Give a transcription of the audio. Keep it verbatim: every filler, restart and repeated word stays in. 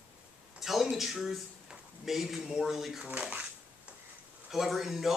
Telling the truth may be morally correct. However, in no